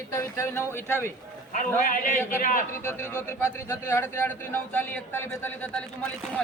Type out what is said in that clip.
28, 28, 9, 28, 9, 31, 32, 33, 34, 35, 36, 37, 38, 9, 40, 41, 42, 43, 44, 44.